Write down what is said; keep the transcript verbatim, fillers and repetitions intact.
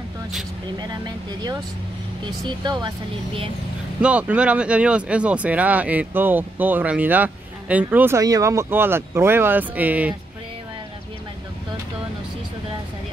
Entonces, primeramente Dios, que sí, todo va a salir bien. No, primeramente Dios, eso será eh, todo, todo realidad. E incluso ahí llevamos todas las pruebas. Eh. Las pruebas, la firma del doctor, todo nos hizo, gracias a Dios.